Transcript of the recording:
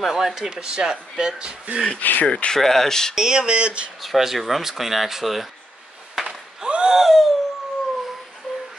Might want to tape it shut, bitch. You're trash. Yeah, bitch. Surprised your room's clean, actually.